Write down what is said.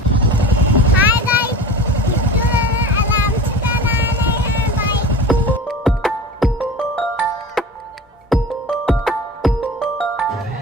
Hi guys, आराम से चला रहे हैं बाइक।